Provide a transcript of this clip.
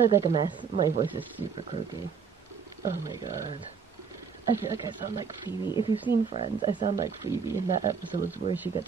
Look like a mess. My voice is super croaky. Oh my god. I feel like I sound like Phoebe. If you've seen Friends, I sound like Phoebe in that episode where she gets